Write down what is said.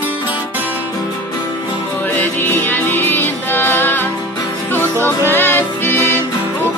Moreninha linda, se tu soubesse o